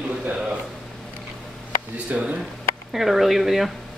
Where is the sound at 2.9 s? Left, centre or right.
Centre.